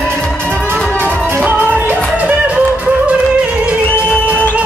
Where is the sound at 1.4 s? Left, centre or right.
Right.